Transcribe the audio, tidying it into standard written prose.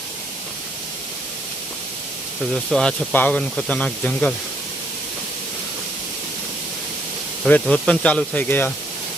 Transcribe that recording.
તો દોસ્તો, આ છે પાવાગઢનું ખતરનાક જંગલ. હવે ધોધ પણ ચાલુ થઈ ગયા.